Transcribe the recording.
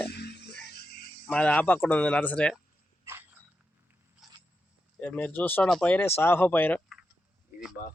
మాది ఆ పక్కన ఉంది నర్సరీ. మీరు చూస్తున్న పైరే సాహో పైరు. ఇది.